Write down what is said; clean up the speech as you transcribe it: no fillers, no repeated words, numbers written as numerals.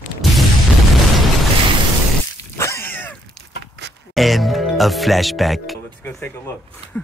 End of flashback. Let's go take a look.